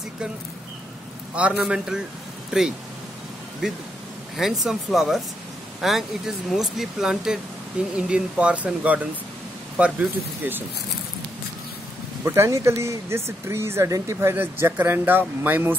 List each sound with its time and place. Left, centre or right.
1.3 s a man's voice: centre
4.4 s speech: centre
12.3 s speech: right
14.3 s speech: right